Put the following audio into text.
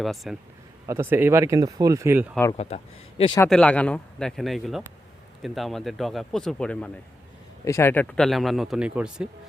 পাচ্ছেন, অথচ এবার কিন্তু ফুল ফিল হওয়ার কথা। এর সাথে লাগানো দেখেন এইগুলো কিন্তু আমাদের ডগা প্রচুর পরিমাণে। এই শাড়িটা টোটালি আমরা নতুনই করছি।